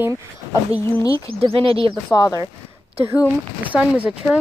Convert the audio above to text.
Of the unique divinity of the Father, to whom the Son was eternally.